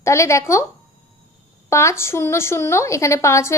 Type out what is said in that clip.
তাহলে দেখো 5 0 0, এখানে 5 হয়ে।